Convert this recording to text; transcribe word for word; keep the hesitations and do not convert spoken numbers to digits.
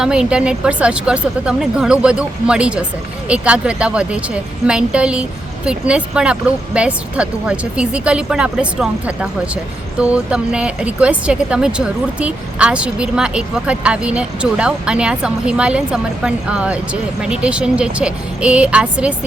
તમે ઇન્ટરનેટ પર સર્ચ કરશો તો તમને ઘણું બધું મળી જશે. એકાગ્રતા વધે છે, મેન્ટલી ફિટનેસ પણ આપણું બેસ્ટ થતું હોય છે, ફિઝિકલી પણ આપણે સ્ટ્રોંગ થતા હોય છે. તો તમને રિક્વેસ્ટ છે કે તમે જરૂરથી આ શિબિરમાં એક વખત આવીને જોડાઓ અને આ સમ હિમાલયન સમર્પણ અ, જે મેડિટેશન જે છે એ આશ્રય.